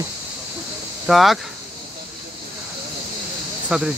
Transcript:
Так. Смотрите.